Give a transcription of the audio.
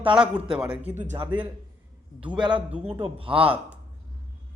তারা করতে পারেন, কিন্তু যাদের দুবেলা দুমুঠো ভাত।